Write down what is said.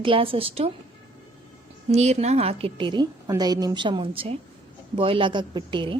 ಗ್ಲಾಸಷ್ಟು ನೀರನ್ನ ಹಾಕಿಟ್ಟಿರಿ. ಒಂದು 5 ನಿಮಿಷ ಮುಂಚೆ ಬಾಯ್ಲ್ ಆಗಕ್ಕೆ ಬಿಟ್ಟಿರಿ.